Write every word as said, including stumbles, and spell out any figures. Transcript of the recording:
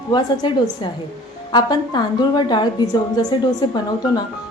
उपवासाचे डोसे आहेत. आपण तांदूळ व डाळ भिजवून जसे डोसे बनवतो ना.